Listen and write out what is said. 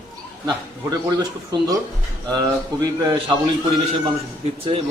না, ভোটের পরিবেশ খুব সুন্দর, খুবই সাবলীল পরিবেশে মানুষ ভোট দিচ্ছে।